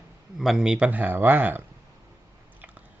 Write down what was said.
มันมีปัญหาว่า